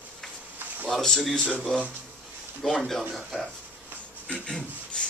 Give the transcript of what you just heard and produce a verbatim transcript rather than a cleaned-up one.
A lot of cities have, uh, going down that path.